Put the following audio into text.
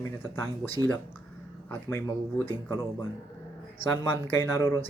May natatanging busilak at may mabubuting kalooban. Saan man kayo naroon.